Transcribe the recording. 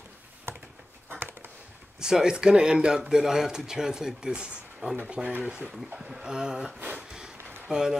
So it's going to end up that I have to translate this on the plane or something. But.